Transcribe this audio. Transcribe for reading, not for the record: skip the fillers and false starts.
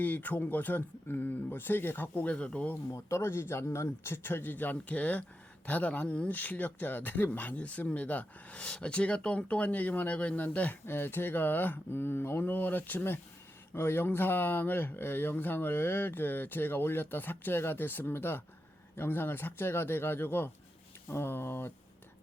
좋은 것은 뭐 세계 각국에서도 뭐 떨어지지 않는, 지쳐지지 않게 대단한 실력자들이 많이 있습니다. 제가 똥똥한 얘기만 하고 있는데 제가 오늘 아침에 영상을 제가 올렸다 삭제가 됐습니다. 영상을 삭제가 돼 가지고.